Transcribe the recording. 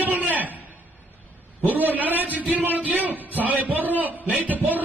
பண்ற? ஒரு ஒரு நகராட்சி தீர்மானத்திலையும் சாலை போடுறோம், லைட் போடுறோம்.